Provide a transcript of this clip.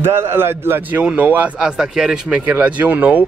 Da, la G-ul nou, asta chiar e șmecher, la G-ul nou.